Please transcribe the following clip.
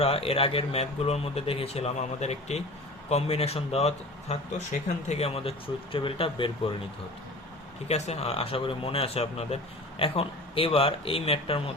এর আগের ম্যাথগুলোর মধ্যে দেখেছিলাম আমাদের একটি কম্বিনেশন দেওয়া থাকতো, সেখান থেকে আমাদের ট্রুথ টেবিলটা বের করে নিতে হতো। ঠিক আছে, আশা করি মনে আছে আপনাদের। এখন এবার এই ম্যাথটার মধ্যে।